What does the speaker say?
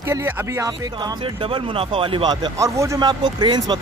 के लिए अभी यहाँ पे काम से डबल मुनाफा वाली बात है। और वो जो मैं आपको क्रेन्स बता